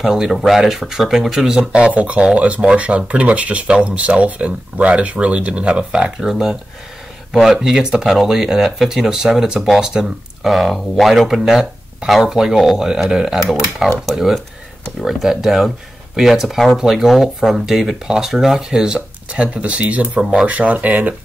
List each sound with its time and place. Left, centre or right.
0.0 s speech: centre
10.5 s speech: centre; by 21.1 s right